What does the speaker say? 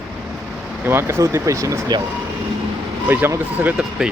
किंवा कसं होते, पैसे नसल्यावर, पैशामुळे कसं सगळं तटतंय.